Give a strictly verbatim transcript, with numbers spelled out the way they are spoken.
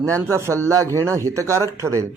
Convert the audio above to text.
तज्ज्ञांचा सल्ला घेणं हितकारक ठरेल.